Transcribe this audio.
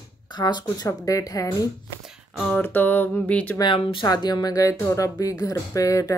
खास कुछ अपडेट है नहीं। और तो बीच में हम शादियों में गए थे और अभी घर पे।